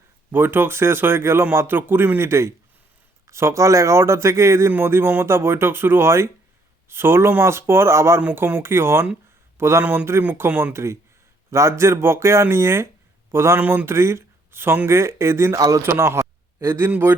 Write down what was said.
বৈঠক শেষ হয়ে গেল মাত্র 20 মিনিটেই। সকাল 11টা থেকে এদিন মোদি মমতা বৈঠক শুরু হয়। 16 মাস পর আবার মুখোমুখি হন প্রধানমন্ত্রী মুখ্যমন্ত্রী। রাজ্যের বকেয়া নিয়ে প্রধানমন্ত্রীর সঙ্গে এদিন আলোচনা হয়। এদিন।